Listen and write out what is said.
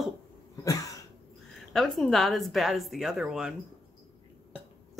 That was not as bad as the other one.